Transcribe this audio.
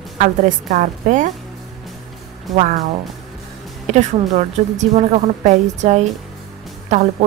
Altre scarpe. Wow, এটা সুন্দর। যদি জীবনে কখনো প্যারিস যাই তাহলে।